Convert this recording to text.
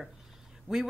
We